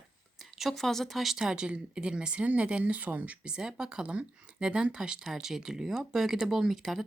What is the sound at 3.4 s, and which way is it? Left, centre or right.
Speech, centre.